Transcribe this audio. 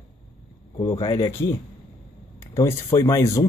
Colocar ele aqui. Então esse foi mais um.